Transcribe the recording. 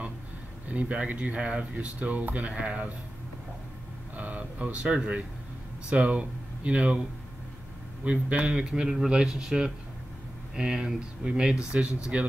Any baggage you have, you're still going to have post-surgery. So, we've been in a committed relationship and we made decisions together.